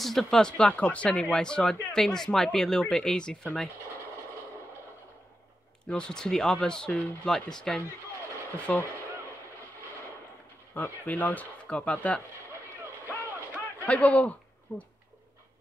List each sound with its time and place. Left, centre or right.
0.0 s speech: centre
5.9 s speech: centre
8.5 s speech: centre
10.7 s speech: left
13.8 s speech: centre